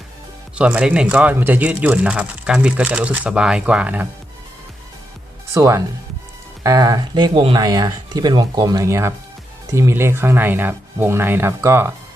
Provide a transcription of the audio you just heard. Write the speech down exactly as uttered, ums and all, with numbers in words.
ส่วนหมายเลขหนึ่งก็มันจะยืดหยุ่นนะครับ การบิดก็จะรู้สึกสบายกว่านะครับ ส่วน เลขวงในอะที่เป็นวงกลมอย่างเงี้ยครับ ที่มีเลขข้างในนะครับ วงในนะครับก็